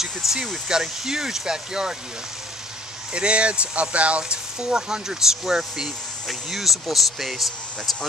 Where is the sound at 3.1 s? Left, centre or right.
Right; by 7.5 s centre.